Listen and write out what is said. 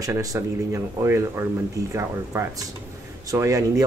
Siya ng sarili niyang oil or mantika or fats. So ayan, hindi.